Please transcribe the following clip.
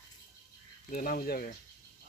De, nam jage.